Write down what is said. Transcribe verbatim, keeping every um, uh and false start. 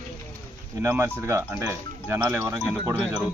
ఇనామర్సిగా అంటే జనాలు ఎవరైనా ఎన్నుకోవడమే జరుగుతుంది.